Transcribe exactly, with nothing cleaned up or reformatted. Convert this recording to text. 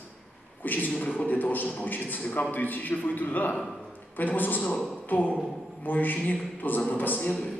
К учителю приходит для того, чтобы научиться. You come to your teacher for you to learn. Поэтому Иисус сказал: кто мой ученик, тот за мной последует.